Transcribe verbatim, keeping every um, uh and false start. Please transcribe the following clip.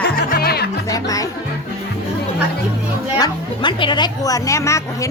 แซ่บไหม มันมันเป็นอะไรกวนแน่มากกูเห็น